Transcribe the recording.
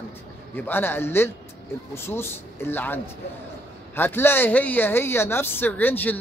يبقى أنا قللت الأصوص اللي عندي. هتلاقي هي هي نفس ال range.